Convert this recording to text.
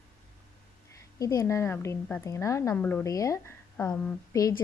இது என்ன அப்படின்னு பார்த்தீங்கன்னா நம்மளுடைய பேஜ்.